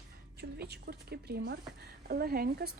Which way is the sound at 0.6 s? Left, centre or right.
Right.